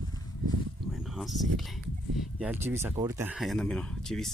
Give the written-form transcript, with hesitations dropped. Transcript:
Bueno, vamos a seguirle. Ya el Chivis sacó ahorita, ahí anda, mira, Chivis.